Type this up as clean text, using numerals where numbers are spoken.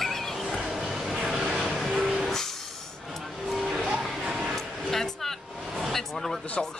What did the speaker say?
It's not. I wonder what the salt